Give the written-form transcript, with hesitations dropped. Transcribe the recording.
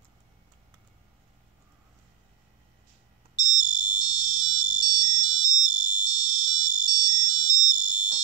(no speech)